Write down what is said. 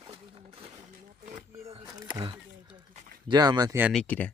હા, જો આમાંથી આ નીકળ્યા.